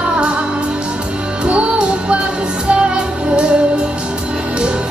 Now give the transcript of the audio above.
Pourquoi je saigne?